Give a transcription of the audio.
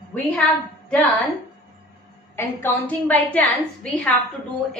We have done and counting by tens. We have to do